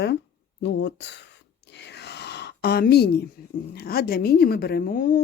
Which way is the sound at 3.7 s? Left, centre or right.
Left.